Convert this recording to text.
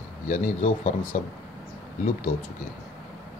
यानी जो फर्न सब लुप्त हो चुके हैं।